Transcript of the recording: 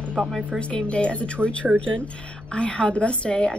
About my first game day as a Troy Trojan. I had the best day. I